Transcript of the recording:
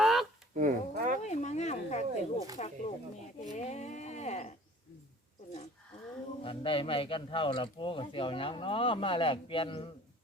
อืม โอ้ยมางามคักแต่ลูกคักลูกแม่แท้ คุณน่ะโอ้ กันได้ไม่กันเท่าละปูก็เสี่ยวหยังเนาะมาแลกเปลี่ยน